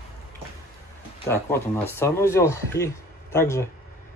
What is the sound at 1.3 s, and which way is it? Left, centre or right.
Speech, centre.